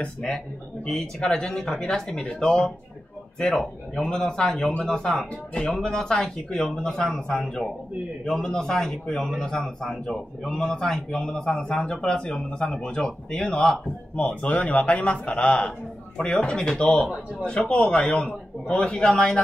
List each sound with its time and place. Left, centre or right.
0.2 s speech: centre
14.2 s a man's voice: left
18.2 s speech: centre